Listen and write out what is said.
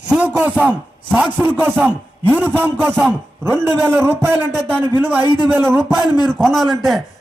Shoe కోసం, సాక్సుల కోసం, uniform కోసం 2000 రూపాయలంటే దాని విలువ 5000 రూపాయలు మీరు కొనాలంటే.